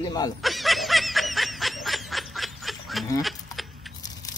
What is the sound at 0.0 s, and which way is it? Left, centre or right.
Speech, centre.